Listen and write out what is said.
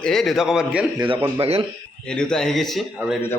এই দেউতা ক'ৰবাত গ'ল, দেউতা ক'ত বা গ'ল। এই দেউতা আহি গৈছে আৰু এই দেউতা।